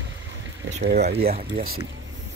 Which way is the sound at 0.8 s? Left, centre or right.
Right.